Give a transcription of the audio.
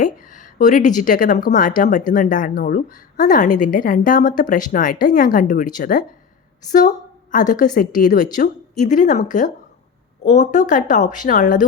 ഒരു ഡിജിറ്റൊക്കെ നമുക്ക് മാറ്റാൻ പറ്റുന്നുണ്ടായിരുന്നുള്ളൂ. അതാണ് ഇതിന്റെ രണ്ടാമത്തെ പ്രശ്നമായിട്ട് ഞാൻ കണ്ടുപിടിച്ചത്. സോ അതൊക്കെ സെറ്റ് ചെയ്ത് വെച്ചു. ഇതിൽ നമുക്ക് auto cut option ഉള്ളത്.